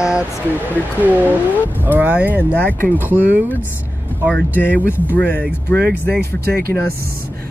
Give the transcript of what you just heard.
It's gonna be pretty cool. All right, and that concludes our day with Briggs. Briggs, thanks for taking us.